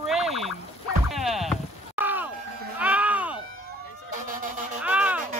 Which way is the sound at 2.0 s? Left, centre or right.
Centre.